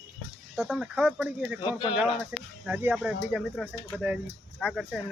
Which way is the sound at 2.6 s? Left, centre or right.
Centre.